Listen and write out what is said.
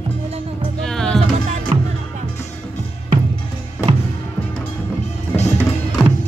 Kulang ng sa bata.